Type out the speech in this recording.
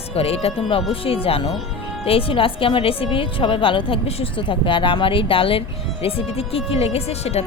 করে, এটা তোমরা অবশ্যই জানো। তো এই ছিল আজকে আমার রেসিপি। সবাই ভালো থাকবে, সুস্থ থাকবে। আর আমার এই ডালের রেসিপিতে কী কী লেগেছে সেটা।